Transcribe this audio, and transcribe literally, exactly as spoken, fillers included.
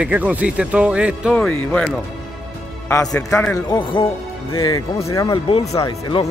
De qué consiste todo esto y bueno, acertar el ojo de, ¿cómo se llama? El bullseye, el ojo.